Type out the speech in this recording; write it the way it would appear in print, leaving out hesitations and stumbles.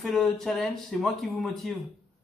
Fais le challenge, c'est moi qui vous motive.